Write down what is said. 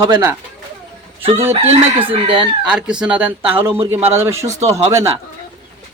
হবে না। শুধু টিলমাইকোসিন দেন আর কিছু না দেন তাহলেও মুরগি মারা যাবে, সুস্থ হবে না।